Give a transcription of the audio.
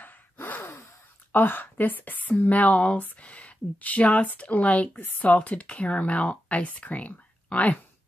Oh, this smells just like salted caramel ice cream. I'm